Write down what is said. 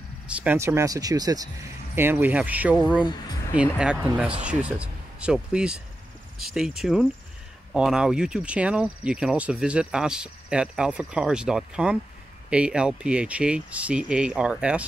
Spencer, Massachusetts, and we have showroom in Acton, Massachusetts. So please stay tuned on our YouTube channel. You can also visit us at alphacars.com, ALPHACARS.